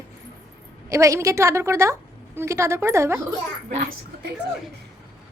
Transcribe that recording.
এবার ইমিকে একটু আদর করে দাও, ইমিকে একটু আদর করে দাও এবার। ব্রাশ কোথায়?